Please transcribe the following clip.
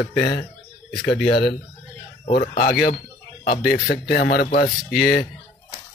सकते हैं इसका DRL। और आगे अब आप देख सकते हैं हमारे पास ये।